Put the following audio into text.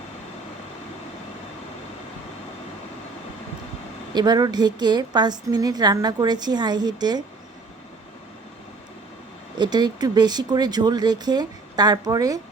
এবারও ঢেকে 5 মিনিট রান্না করেছি হাই হিটে। এটা একটু বেশি করে ঝোল রেখে তারপরে।